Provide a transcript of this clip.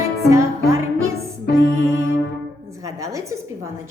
Гарні сни. Згадали цю співаночку?